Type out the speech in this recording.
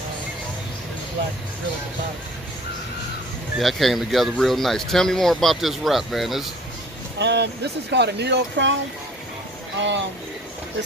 And the black grill at the bottom. Yeah, that came together real nice. Tell me more about this wrap, man. This is called a Neochrome. It's